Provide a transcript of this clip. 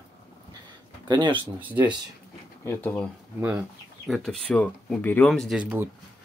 Конечно, здесь этого мы это все уберем. Здесь будет.